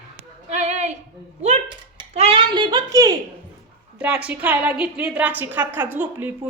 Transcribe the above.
I I, उठ, काय आणलंय बघ की. द्राक्षी खायला घेतली, द्राक्षी खात खात झोपली.